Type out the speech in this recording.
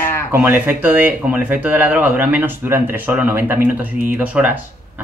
Como el efecto de la droga dura menos, dura entre solo 90 minutos y 2 horas.